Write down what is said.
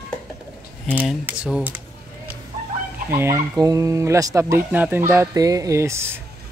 Ayan, so ayan, kung last update natin dati is